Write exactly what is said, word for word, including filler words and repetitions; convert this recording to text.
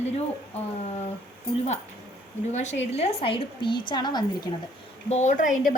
നല്ലൊരു ആ, ഉലുവ ഉലുവ ഷെയ്ഡിൽ സൈഡ് പീച്ചാണ് വന്നിരിക്കുന്നത്. ബോർഡർ അതിന്റെ.